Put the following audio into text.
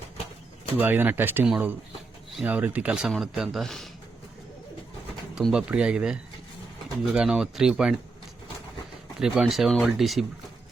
ಇವಾಗ ಇದನ್ನು ಟೆಸ್ಟಿಂಗ್ ಮಾಡೋದು, ಯಾವ ರೀತಿ ಕೆಲಸ ಮಾಡುತ್ತೆ ಅಂತ. ತುಂಬ ಫ್ರೀ ಆಗಿದೆ. ಇವಾಗ ನಾವು 3.7 volt DC.